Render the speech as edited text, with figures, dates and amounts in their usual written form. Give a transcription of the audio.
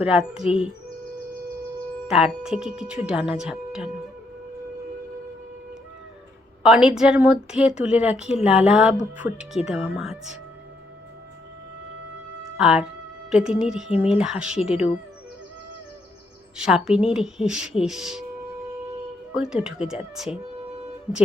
রাত্রি, তার থেকে কিছু ডানা ঝাপটানো। অনিদ্রার মধ্যে তুলে রাখি লালাব ফুটকে দেওয়া মাছ, আর প্রেতিনীর হিমেল হাসির রূপ, সাপিনীর হিস হিস, ওই তো ঢুকে যাচ্ছে।